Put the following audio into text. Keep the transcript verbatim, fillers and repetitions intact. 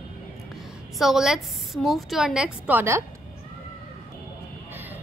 So let's move to our next product.